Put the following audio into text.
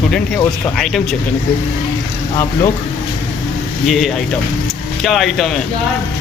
Student है और उसका आइटम चेक करने से आप लोग, ये आइटम क्या आइटम है?